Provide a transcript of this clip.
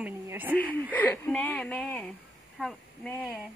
Many years? Me, me. How, me.